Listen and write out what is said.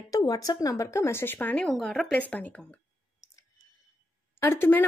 WhatsApp நம்பருக்கு message பண்ணி உங்கள் ஆர்டரை ப்ளேஸ் பண்ணிக்கோங்க. அடுத்துமே.